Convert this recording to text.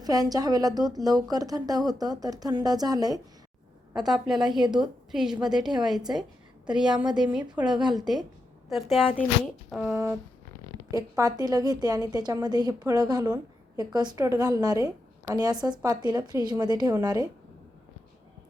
फॅनच्या हवेला दूध लवकर थंड होतं, तर थंड झालं आहे. आता आपल्याला हे दूध फ्रीजमध्ये ठेवायचं आहे. तर यामध्ये मी फळं घालते. तर त्याआधी मी एक पातेलं घेते आणि त्याच्यामध्ये हे फळं घालून हे कस्टर्ड घालणार आहे आणि असंच पातेलं फ्रीजमध्ये ठेवणार आहे.